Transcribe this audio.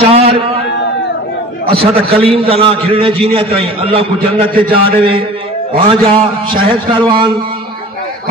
4۔ اساں تاں کلیم دا ناں گھنݨے جیندے تائیں، اللہ کوں جنت تے جا ݙیوے۔ بھانجا شاہد پہلوان۔